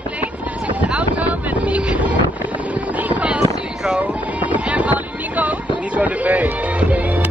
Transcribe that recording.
Kleed. En we zitten in de auto met Nico. Nico. En Suus. Nico. En Wally Nico. Nico de B.